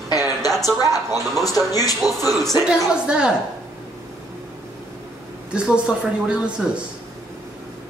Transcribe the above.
And that's a wrap on the most unusual foods. What the hell is that? This little stuff right here, what the hell is this?